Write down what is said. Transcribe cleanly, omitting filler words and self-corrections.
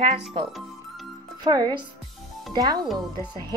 Transpose. First, download the